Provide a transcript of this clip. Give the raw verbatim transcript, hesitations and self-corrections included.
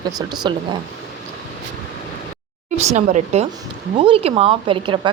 சொல்லிட்டு சொல்லுங்கள். Tips number எட்டு, பூரிக்கு மாவு பிணைக்கிறப்ப.